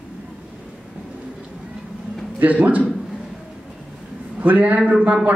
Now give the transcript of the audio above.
देश बच्यो। खुलेआम रूपमा।